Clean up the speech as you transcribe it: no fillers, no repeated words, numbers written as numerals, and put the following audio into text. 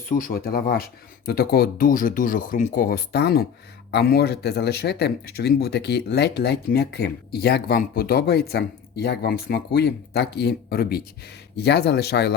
Висушувати лаваш до такого дуже-дуже хрумкого стану, а можете залишити, щоб він був такий ледь-ледь м'яким. Як вам подобається, як вам смакує, так і робіть. Я залишаю.